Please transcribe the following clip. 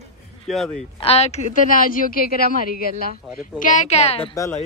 क्या थी? आख तने आज यो के करा म्हारी गेला? क्या क्या? पहला ही।